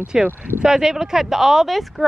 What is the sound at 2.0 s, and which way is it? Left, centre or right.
Speech, centre.